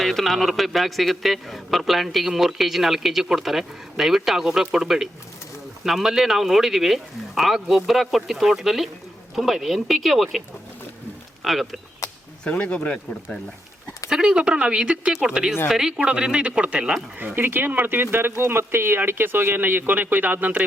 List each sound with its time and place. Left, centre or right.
0.0 s a man's voice: centre
11.4 s a man's voice: centre
12.5 s speech: centre
14.1 s speech: centre
17.2 s speech: right